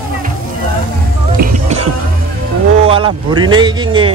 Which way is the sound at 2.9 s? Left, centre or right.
Centre.